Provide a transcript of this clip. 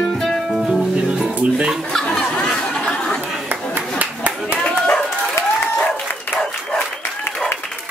Disculpen.